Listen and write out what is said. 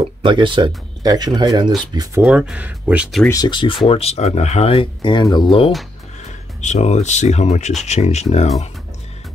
Like I said, action height on this before was 3/64 on the high and the low. So let's see how much has changed now.